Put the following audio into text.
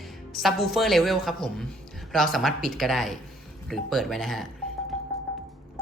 Subwoofer level ครับผม เราสามารถปิดก็ได้ หรือเปิดไว้นะฮะ